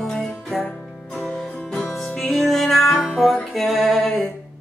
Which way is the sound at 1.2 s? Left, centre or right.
Centre.